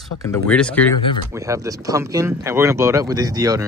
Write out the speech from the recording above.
Fucking the weirdest security guard ever. We have this pumpkin, and we're going to blow it up with this deodorant.